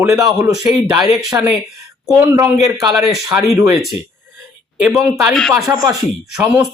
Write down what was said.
বলে দেওয়া হলো সেই ডাইরেকশানে কোন রঙের কালারের শাড়ি রয়েছে এবং তারই পাশাপাশি সমস্ত।